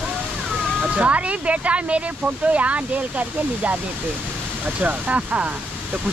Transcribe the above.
अच्छा। सारी बेटा मेरे फोटो यहाँ डेल करके ले जा देते। अच्छा। तो।